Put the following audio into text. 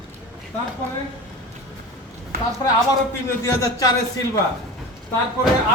তারপরে আবারও Premio 2004-এর silver. তারপরে।